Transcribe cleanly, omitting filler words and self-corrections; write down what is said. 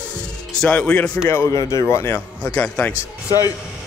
So we got to figure out what we're going to do right now. Okay, thanks. So.